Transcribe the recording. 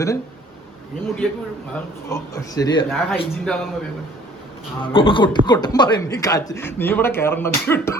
ഇനി മുടിയൊക്കെ വീഴും. അതാണ് പ്രശ്നം. ശരിയാ. ഞാൻ ഹൈജീന്റെ ആണെന്ന് പറയുന്നത്. കൊട്ടം പറയും, നീ കാച്ച്, നീ ഇവിടെ കേറണ്ട, നീ വിട്ടോ.